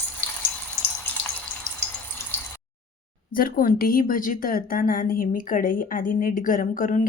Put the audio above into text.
जर कोणतीही भजी तळताना नेहमी कढई आधी नीट गरम करून.